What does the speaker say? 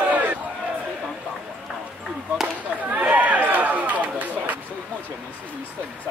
这场打完啊，玉里高中在第二、第三阶段的赛，所以目前呢是一胜战。